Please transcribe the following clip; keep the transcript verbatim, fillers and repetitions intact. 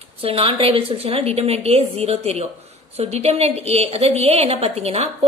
So நான் trivial சொல்யூஷனா determinant A zero தெரியும். So determinant ஏ, அதாவது ஏ என்ன பார்த்தீங்கன்னா.